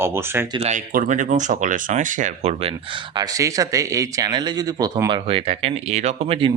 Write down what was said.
অবশ্যই একটি লাইক করবেন এবং সকলের সঙ্গে শেয়ার করবেন। আর সেই সাথে এই চ্যানেলে যদি প্রথমবার হয়ে থাকেন, এই রকমের।